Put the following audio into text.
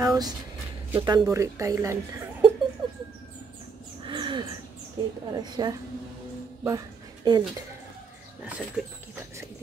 House, Nonthaburi, Thailand. Okay, para siya. Ba, and nasa ko ipakita sa inyo.